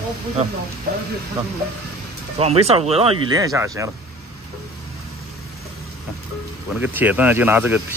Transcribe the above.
是吧？没事，我让雨淋一下就行了。我那个铁凳就拿这个。